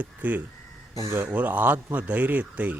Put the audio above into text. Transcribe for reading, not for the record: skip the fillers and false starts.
உங்கள் ஒரு ஆத்ம தைரியத்தை.